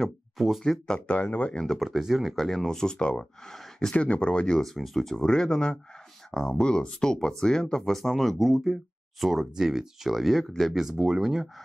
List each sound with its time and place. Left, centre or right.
0.0 s speech: centre
1.0 s speech: left
1.8 s speech: centre
2.3 s speech: centre
3.9 s speech: left
4.6 s speech: centre